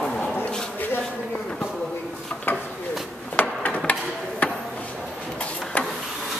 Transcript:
He hasn't been here in a couple of weeks. Disappeared.